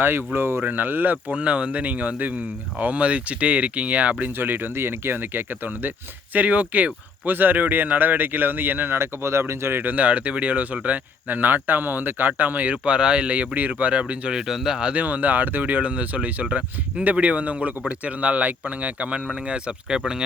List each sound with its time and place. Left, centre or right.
0.0 s speech: right
1.3 s a man's voice: right
4.3 s speech: right
9.8 s a man's voice: right
12.7 s a man's voice: right
14.0 s a man's voice: centre
14.4 s speech: centre
14.9 s a man's voice: right